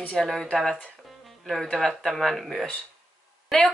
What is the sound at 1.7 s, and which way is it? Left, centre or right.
Speech, centre.